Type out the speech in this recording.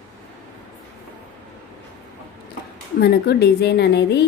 మనకు డిజైన్ అనేది.